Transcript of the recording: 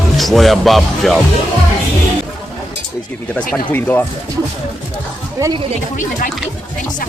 Twoja babcia. Please give me the best pani puri in Goa.